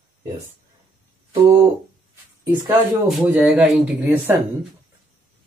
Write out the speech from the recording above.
Yes, तो इसका जो हो जाएगा इंटीग्रेशन।